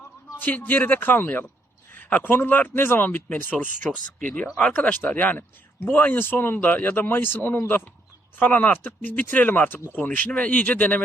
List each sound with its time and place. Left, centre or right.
0.3 s speech: left